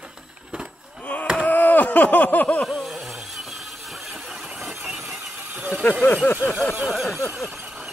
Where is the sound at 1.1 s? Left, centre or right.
Left.